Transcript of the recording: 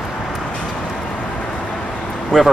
We have our